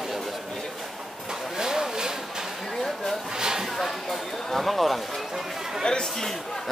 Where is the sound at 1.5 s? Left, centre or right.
Centre.